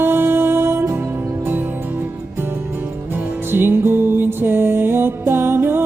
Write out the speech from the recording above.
친구인 채였다면.